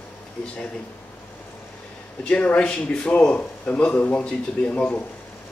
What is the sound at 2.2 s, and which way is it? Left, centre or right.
A man's voice, centre.